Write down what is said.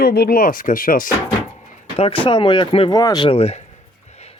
Будь ласка, зараз. Так само, як ми важили.